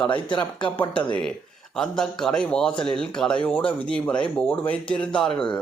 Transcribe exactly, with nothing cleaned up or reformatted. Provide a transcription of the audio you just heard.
கடை திறக்கப்பட்டது. அந்த கடை வாசலில் கடையோட விதிமுறை போர்டு வைத்திருந்தார்கள்.